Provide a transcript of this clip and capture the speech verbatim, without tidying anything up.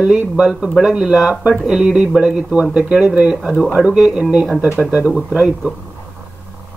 Bulb ಬೆಳಗಲಿಲ್ಲ, but L E D ಬೆಳಗಿತ್ತು ಅಂತ ಕೇಳಿದರೆ ಅದು ಅಡುಗೆ ಎಣ್ಣೆ ಅಂತಕ್ಕಂಥದ್ದು ಉತ್ತರ ಇತ್ತು.